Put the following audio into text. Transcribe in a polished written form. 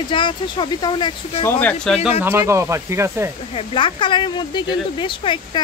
যা আছে সবই তাহলে 100 টাকা গজে সব 100, একদম ধামাকা অফার, ঠিক আছে? হ্যাঁ, ব্ল্যাক কালারের মধ্যে কিন্তু বেশ কয়েকটা।